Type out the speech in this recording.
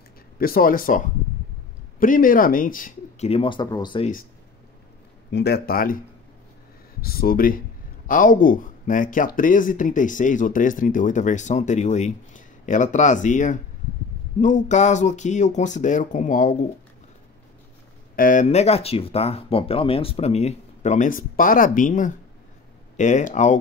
Pessoal, olha só. Primeiramente, queria mostrar para vocês um detalhe sobre algo, né, que a 1336 ou 1338, a versão anterior aí, ela trazia. No caso aqui, eu considero como algo negativo, tá? Bom, pelo menos para mim, pelo menos para a Bima, é algo.